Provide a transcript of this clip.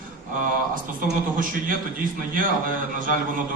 А стосовно того, що є, то дійсно є, але, на жаль, воно.